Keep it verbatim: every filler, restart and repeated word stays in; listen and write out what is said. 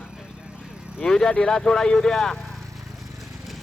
येऊ द्या, ढिला सोडा, येऊ द्या.